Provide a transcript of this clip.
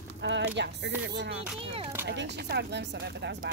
Yes. Or did it run off? I think she saw a glimpse of it, but that was about